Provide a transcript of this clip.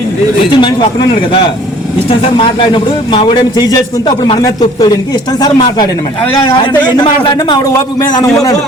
వచ్చిన మనిషి పక్కన ఉన్నాడు కదా, ఇష్టం సార్ మాట్లాడినప్పుడు మా వాడేమి చేయి చేసుకుంటే అప్పుడు మన మీద తొప్పుతోడానికి ఇష్టం సార్ మాట్లాడాను. అయితే ఎన్ని మాట్లాడినా మా వాడు ఓపిక మీద అని ఉన్నాడు.